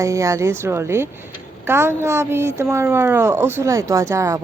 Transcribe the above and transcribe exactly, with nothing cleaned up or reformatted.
ရရလေးဆိုတော့လေကားငှားပြီးကျမတို့ကတော့အုပ်စုလိုက်သွားကြတာ။